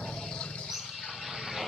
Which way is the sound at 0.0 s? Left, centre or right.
Centre.